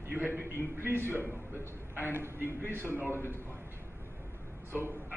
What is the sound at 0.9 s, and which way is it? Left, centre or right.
A man's voice, right.